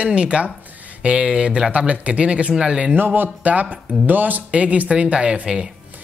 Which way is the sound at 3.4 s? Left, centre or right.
Right.